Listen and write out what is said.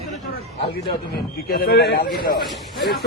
আলগি দাও তুমি, বিকে দেবে, আলগি দাও।